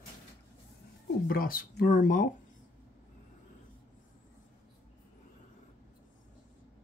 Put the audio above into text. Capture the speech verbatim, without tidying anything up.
O braço normal.